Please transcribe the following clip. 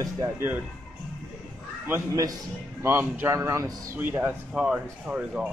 Miss that dude. Must miss mom driving around his sweet ass car. His car is all.